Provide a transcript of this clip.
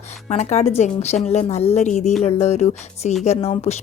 മണക്കാട് ജംഗ്ഷനിൽ നല്ല രീതിയിലുള്ള ഒരു സ്വീകരണവും.